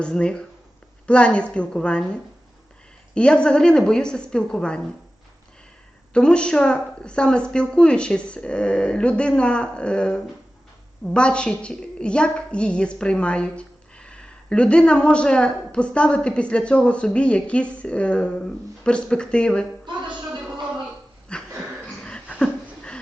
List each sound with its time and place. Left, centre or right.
0.0 s a woman's voice: centre
3.2 s a woman's voice: centre
6.1 s a woman's voice: centre
21.3 s a sound: centre